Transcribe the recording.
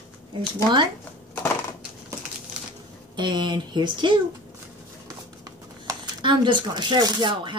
There's one. And here's two. I'm just going to share with y'all how